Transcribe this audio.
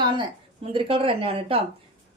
കാണുന്നത് മുന്തിരി കളർ തന്നെയാണ് കേട്ടോ.